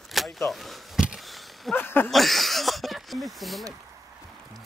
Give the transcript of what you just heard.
Stop. Missed on the lake.